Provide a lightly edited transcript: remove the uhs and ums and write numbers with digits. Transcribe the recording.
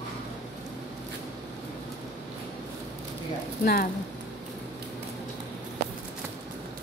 Nada.